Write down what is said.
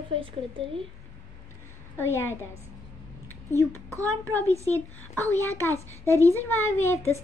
Face glittery. Oh yeah, it does. You can't probably see it. Oh yeah, guys, the reason why we have this